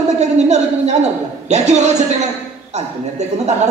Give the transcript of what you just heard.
നിന്നെ അറിയിക്കുന്നു ഞാൻ അറിയാം. എനിക്ക് വെറുതെ ചെറ്റകളെ. അല്പനേരത്തേക്കൊന്ന് കണ്ണട.